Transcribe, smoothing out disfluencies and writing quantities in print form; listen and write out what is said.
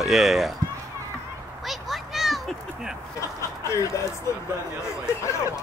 Yeah. Wait, what now? Yeah. Dude, that's the best.